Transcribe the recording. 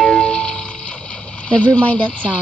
Never mind that sound.